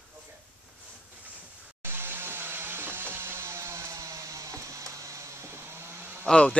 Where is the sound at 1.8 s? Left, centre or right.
Right.